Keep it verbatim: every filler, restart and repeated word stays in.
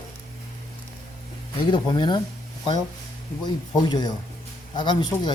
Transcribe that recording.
여기도 보면은 볼까요? 이거 보이죠요. 아가미 속에가.